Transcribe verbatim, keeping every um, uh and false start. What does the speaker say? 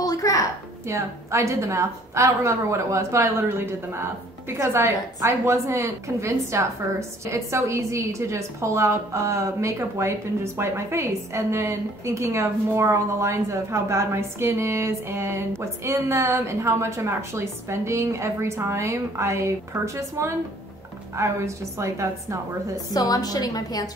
Holy crap. Yeah, I did the math. I don't remember what it was, but I literally did the math. Because I, I wasn't convinced at first. It's so easy to just pull out a makeup wipe and just wipe my face, and then thinking of more on the lines of how bad my skin is and what's in them and how much I'm actually spending every time I purchase one, I was just like, that's not worth it. So I'm shitting my pants.